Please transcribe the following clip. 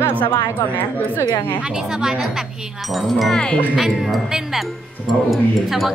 แบบสบายกว่าไหมรู้สึกยังไง อันนี้สบายตั้งแต่เพลงแล้ว ขอน้องๆขึ้นเพลงครับ เต้นแบบ เฉพาะ OB อย่างเดียว เฉพาะ